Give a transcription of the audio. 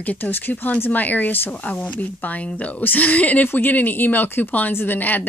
Get those coupons in my area, so I won't be buying those. And if we get any email coupons, then add